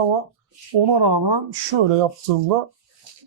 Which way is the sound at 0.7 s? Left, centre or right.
Right.